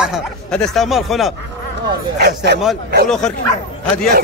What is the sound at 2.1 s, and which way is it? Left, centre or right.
Speech, right.